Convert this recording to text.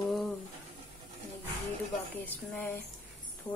घी डुबा के इसमें।